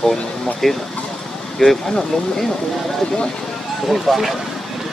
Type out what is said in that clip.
កូនមកទៀតយកបាននំអីអូនមកទុកហើយ។